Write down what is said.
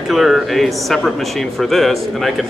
A separate machine for this, and I can